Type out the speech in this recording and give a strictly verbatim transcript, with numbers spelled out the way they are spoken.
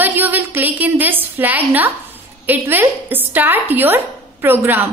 You will click in this flag now, it will start your program.